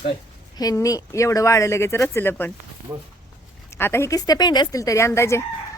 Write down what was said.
काय? ह्यांनी एवढं वाढ लगेच रचलं पण. मग? आता हे किस्ते पेंडे असतील तरी अंदाजे?